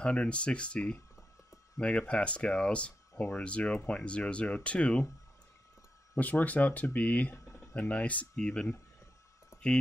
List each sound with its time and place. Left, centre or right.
0.0 s speech: centre
6.1 s speech: left
7.3 s a sound: left
7.7 s speech: centre